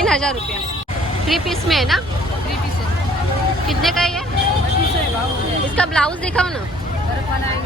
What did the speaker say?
3000 रुपया. Three piece में है ना? थ्री पीस है. कितने का है ये? इसका ब्लाउज दिखाओ ना.